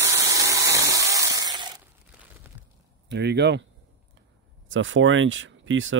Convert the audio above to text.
There you go. It's a 4-inch piece